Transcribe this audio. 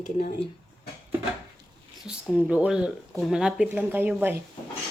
Kinain. Sus, kung dool, kung malapit lang kayo ba eh.